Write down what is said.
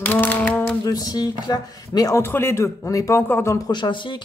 De cycle, mais entre les deux, on n'est pas encore dans le prochain cycle.